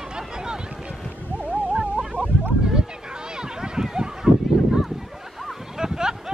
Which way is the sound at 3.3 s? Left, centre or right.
Right.